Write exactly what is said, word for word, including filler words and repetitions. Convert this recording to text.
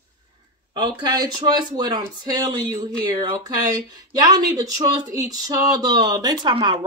Okay, trust what I'm telling you here, okay? Y'all need to trust each other. They talking about.